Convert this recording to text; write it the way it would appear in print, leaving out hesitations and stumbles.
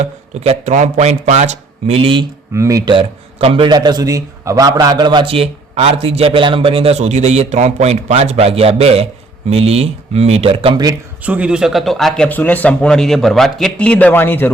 તો કે 3.5 millimetre. Complete આટલા સુધી. હવે આપણે આગળ વાંચીએ. આર ત્રિજ્યા પહેલા નંબરની અંદર શોધી દઈએ, 3.5 ભાગ્યા 2 મિલીમીટર. કમ્પ્લીટ. શું કીધું છે કે તો આ કેપ્સ્યુલને સંપૂર્ણ રીતે ભરવા કેટલી દવાની જરૂર?